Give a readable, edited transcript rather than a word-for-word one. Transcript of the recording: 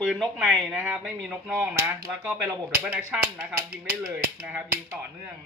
ปืนนกในนะครับ ไม่มีนกนอกนะ แล้วก็เป็นระบบ double action นะครับ ยิงได้เลยนะครับ ยิงต่อเนื่อง